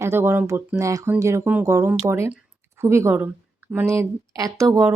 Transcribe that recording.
এত গরম পড়তো না। এখন যেরকম গরম পড়ে, খুবই গরম, মানে এত গরম।